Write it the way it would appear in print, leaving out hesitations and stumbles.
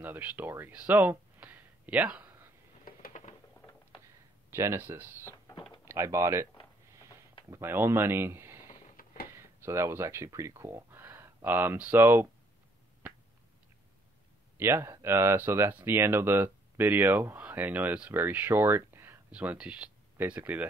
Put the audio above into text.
Another story. So, yeah. Genesis. I bought it with my own money. So that was actually pretty cool. So yeah, so that's the end of the video. I know it's very short. I just wanted to basically the